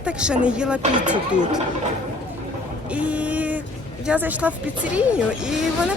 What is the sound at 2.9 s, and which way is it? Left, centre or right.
Boat, centre.